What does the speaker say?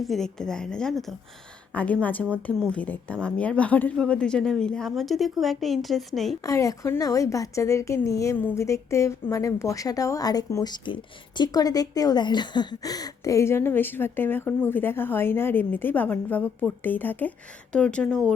দেখতে দেয় না, জানো তো। আগে মাঝে মধ্যে মুভি দেখতাম আমি আর বাবানের বাবা দুজনে মিলে, আমার যদি খুব একটা ইন্টারেস্ট নেই। আর এখন না ওই বাচ্চাদেরকে নিয়ে মুভি দেখতে মানে বসাটাও আরেক মুশকিল, ঠিক করে দেখতেও দেয় না। তো এই জন্য বেশিরভাগ টাইম এখন মুভি দেখা হয় না। আর এমনিতেই বাবানের বাবা পড়তেই থাকে, তো ওর জন্য।